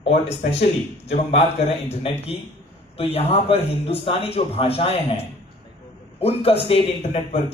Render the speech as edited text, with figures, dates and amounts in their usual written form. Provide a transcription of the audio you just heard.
और स्पेशली जब हम बात कर रहे हैं इंटरनेट की, तो यहाँ पर हिंदुस्तानी जो भाषाएं हैं उनका स्टेट इंटरनेट पर।